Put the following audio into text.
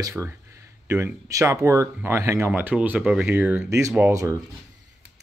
For doing shop work. I hang all my tools up over here. These walls are